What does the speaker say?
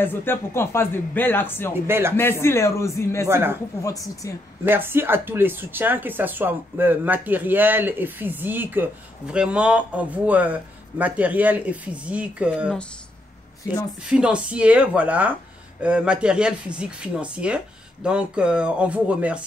Les hôtels pour qu'on fasse de belles actions. Des belles actions. Merci les Rosies, merci beaucoup pour votre soutien. Merci à tous les soutiens, que ce soit matériel et physique. Vraiment, on vous matériel et physique, financier, voilà. Matériel, physique, financier. Donc, on vous remercie.